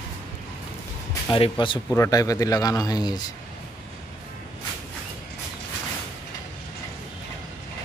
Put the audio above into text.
আর এই পাশে পুরোটাই পাতি লাগানো হয়ে গেছে।